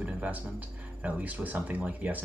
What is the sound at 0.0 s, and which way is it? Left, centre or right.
Music, right.